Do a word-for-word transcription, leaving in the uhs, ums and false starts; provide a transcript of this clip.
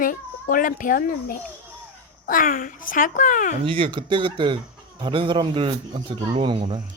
네, 원래 배웠는데. 와, 사과. 아니, 이게 그때그때 다른 사람들한테 놀러 오는 거네.